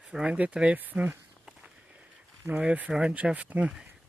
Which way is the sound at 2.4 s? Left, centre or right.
Right.